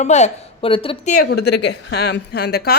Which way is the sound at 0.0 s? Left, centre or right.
Left.